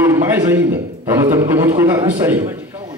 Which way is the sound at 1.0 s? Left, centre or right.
Centre.